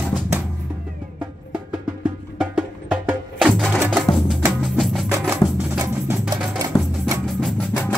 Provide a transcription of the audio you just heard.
(no speech)